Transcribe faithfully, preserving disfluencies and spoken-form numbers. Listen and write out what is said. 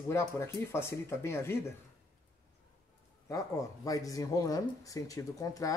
Segurar por aqui, facilita bem a vida. Tá? Ó, vai desenrolando, sentido contrário.